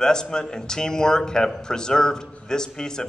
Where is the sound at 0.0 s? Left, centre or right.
Centre.